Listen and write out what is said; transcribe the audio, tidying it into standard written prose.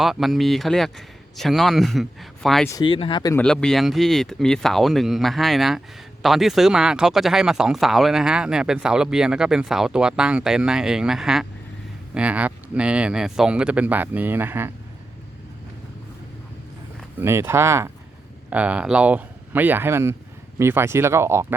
มันมีเขาเรียกชะง่อน flysheet นะฮะเป็นเหมือนระเบียงที่มีเสาหนึ่งมาให้นะ ตอนที่ซื้อมาเขาก็จะให้มาสองเสาเลยนะฮะเนี่ยเป็นเสาระเบียงแล้วก็เป็นเสาตัวตั้งเต็นท์นั่นเองนะฮะ เนี่ยครับนี่ทรงก็จะเป็นแบบนี้นะฮะ นี่ถ้า เราไม่อยากให้มันมี flysheet แล้วก็ออกได้